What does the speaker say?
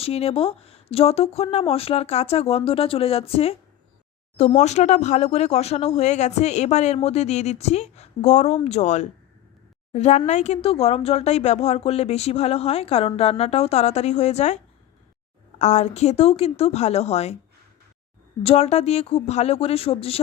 কষিয়ে নেব যতক্ষণ না মশলার কাঁচা গন্ধটা চলে যাচ্ছে। তো মশলাটা ভালো করে কষানো হয়ে গেছে। এবার এর মধ্যে দিয়ে দিচ্ছি গরম জল। রান্নায় কিন্তু গরম জলটাই ব্যবহার করলে বেশি ভালো হয়, কারণ রান্নাটাও তাড়াতাড়ি হয়ে যায় আর খেতেও কিন্তু ভালো হয়। জলটা দিয়ে খুব ভালো করে সবজির